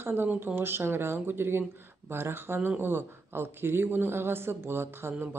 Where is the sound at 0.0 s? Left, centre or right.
Right.